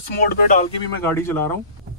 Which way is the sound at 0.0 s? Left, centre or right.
Left.